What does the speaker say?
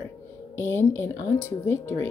In and onto victory.